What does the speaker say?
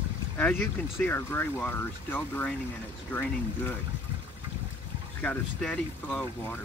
As you can see, our gray water is still draining, and it's draining good. It's got a steady flow of water.